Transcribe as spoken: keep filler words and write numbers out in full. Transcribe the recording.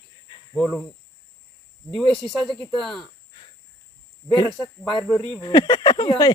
Belum di W C saja kita beres bayar dua ribu. Iya.